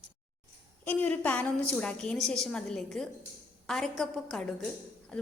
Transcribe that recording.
ഇനി ഒരു പാൻ ഒന്ന് ചൂടാക്കിയതിന് ശേഷം അതിലേക്ക് 1/2 കപ്പ് കടുക്,